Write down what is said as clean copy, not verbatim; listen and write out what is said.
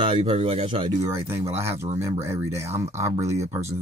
Try to be perfect, like I try to do the right thing, but I have to remember every day. I'm really a person